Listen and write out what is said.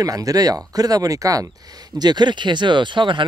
만들어요. 그러다 보니까 이제 그렇게 해서 수확을 하는.